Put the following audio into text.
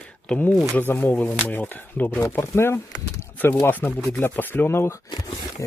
Тому вже замовили ми от добриво Партнер. Це, власне, буде для пасльонових.